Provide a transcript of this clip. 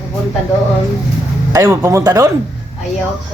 Pupunta doon. Ayaw mo pumunta doon? Ayaw ko.